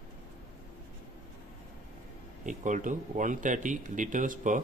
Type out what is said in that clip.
Equal to 130 liters per.